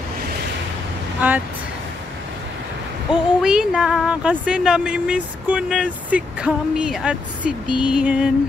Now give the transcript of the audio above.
At uuwi na kasi namimiss ko na si Kami at si Dean.